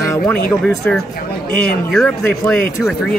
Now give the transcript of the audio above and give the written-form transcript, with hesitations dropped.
1 Eagle Booster. In Europe, they play 2 or 3 of